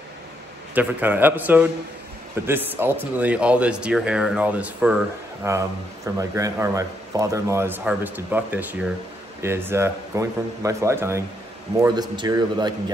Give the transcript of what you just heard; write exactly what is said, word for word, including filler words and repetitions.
Different kind of episode, but this ultimately, all this deer hair and all this fur um, from my grand or my father-in-law's harvested buck this year is uh, going from my fly tying. More of this material that I can get.